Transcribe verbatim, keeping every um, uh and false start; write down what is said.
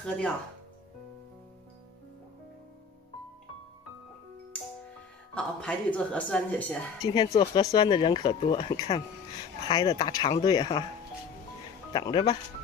喝掉。好，排队做核酸去先。今天做核酸的人可多，你看排的大长队哈，等着吧。